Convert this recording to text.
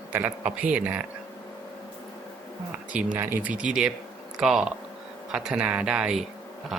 แต่ละประเภทนะฮะ ทีมงาน Infinity Dev ก็ พัฒนาได้